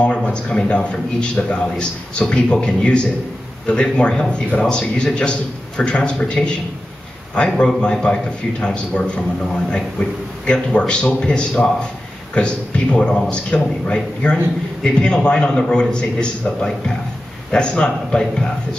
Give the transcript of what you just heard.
Ones coming down from each of the valleys so people can use it to live more healthy, but also use it just for transportation. I rode my bike a few times to work from Manoa, and I would get to work so pissed off because people would almost kill me, right? They paint a line on the road and say, this is the bike path. That's not a bike path. It's